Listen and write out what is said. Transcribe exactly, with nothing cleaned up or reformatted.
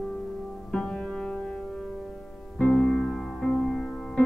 (no speech)